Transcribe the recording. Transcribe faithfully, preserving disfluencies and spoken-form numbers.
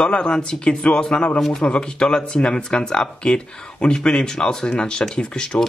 Doller dran zieht, geht es so auseinander, aber da muss man wirklich doller ziehen, damit es ganz abgeht. Und ich bin eben schon aus Versehen ans Stativ gestoßen.